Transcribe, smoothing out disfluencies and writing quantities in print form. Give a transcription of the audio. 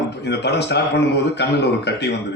இந்த படம் ஸ்டார்ட் பண்ணும்போது கண்ணில் ஒரு கட்டி வந்துருச்சு.